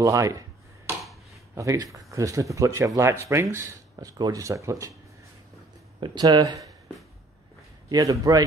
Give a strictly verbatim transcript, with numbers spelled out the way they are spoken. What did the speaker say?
Light. I think it's because the slipper clutch you have light springs. That's gorgeous, that clutch. But uh, yeah, the brake.